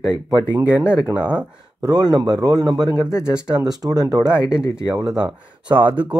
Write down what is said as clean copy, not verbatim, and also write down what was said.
Type. But இங்கே என்ன இருக்குன்னா ரோல் நம்பர். Role நம்பருங்கிறது just அந்த ஸ்டூடெண்ட்டோட ஐடென்டிட்டி, அவ்வளோதான். ஸோ அதுக்கும்.